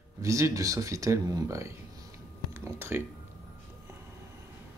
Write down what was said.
Visite du Sofitel Mumbai. L'entrée.